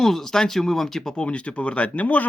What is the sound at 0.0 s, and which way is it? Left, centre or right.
Speech, centre.